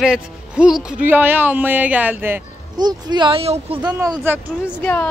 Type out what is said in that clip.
Evet, Hulk Rüya'yı almaya geldi. Hulk Rüya'yı okuldan alacak Rüzgar.